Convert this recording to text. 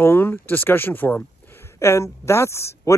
Own discussion forum. And that's what